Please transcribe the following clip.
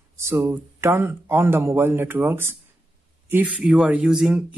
So turn on the mobile networks. If you are using